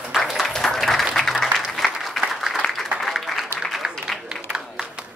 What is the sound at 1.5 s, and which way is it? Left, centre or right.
Applause, centre.